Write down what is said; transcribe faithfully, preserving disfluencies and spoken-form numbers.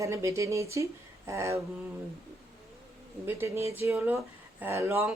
এখানে বেটে নিয়েছি, বেটে নিয়েছি হলো লঙ্কা।